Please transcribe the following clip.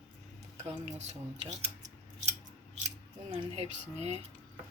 Bakalım nasıl olacak. Bunların hepsini.